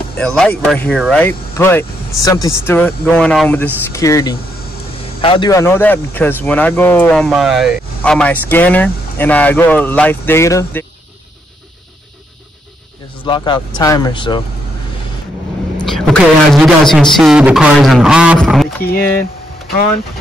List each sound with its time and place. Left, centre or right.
0.2 s speech: centre
13.2 s speech: centre
15.9 s a woman's voice: centre